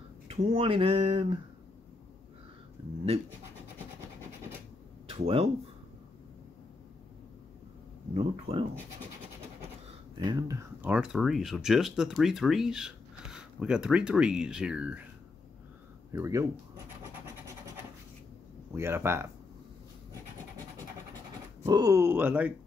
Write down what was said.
29. Nope. 12. No 12. And R3. So just the 3 threes. We got 3 threes here. Here we go. We got a 5. Oh, I like